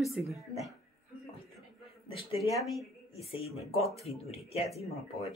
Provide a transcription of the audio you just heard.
Ли си ги? Не. Още не. Дъщеря ми и се и не готви дори. Тя има повече.